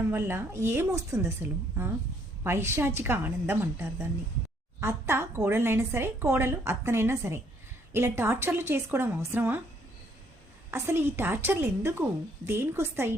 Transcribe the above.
వల్ల ఏమొస్తుంది అసలు? పైశాచిక ఆనందం అంటారు దాన్ని. అత్త కోడలనైనా సరే, కోడలు అత్తనైనా సరే ఇలా టార్చర్లు చేసుకోవడం అవసరమా? అసలు ఈ టార్చర్లు ఎందుకు, దేనికి వస్తాయి?